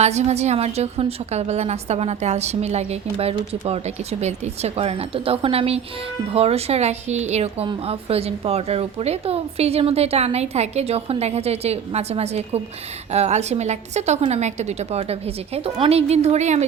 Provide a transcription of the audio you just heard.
মাঝে মাঝে আমার যখন সকালবেলা নাস্তা বানাতে আলসেমি লাগে কিংবা রুটি পরোটা কিছু বেলতে ইচ্ছে করে না, তো তখন আমি ভরসা রাখি এরকম ফ্রোজেন পরোটার উপরে। তো ফ্রিজের মধ্যে এটা আনাই থাকে। যখন দেখা যায় যে মাঝে মাঝে খুব আলসেমি লাগতেছে, তখন আমি একটা দুইটা পরোটা ভেজে খাই। তো অনেক দিন ধরেই আমি